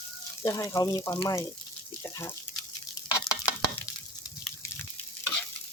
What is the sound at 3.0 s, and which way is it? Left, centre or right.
Stir, centre.